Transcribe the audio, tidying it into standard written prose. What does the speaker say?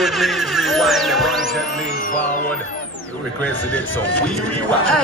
Means rewind, the one means forward. You requested it, so we rewind.